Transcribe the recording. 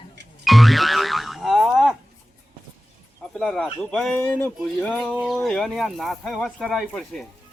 આ પેલા રાધુભાઈ ને ભૂર્યો એની આ નાથાઈ હોશ કરાવી પડશે.